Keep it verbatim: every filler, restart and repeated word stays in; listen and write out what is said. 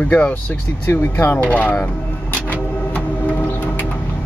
We go, sixty-two Econoline.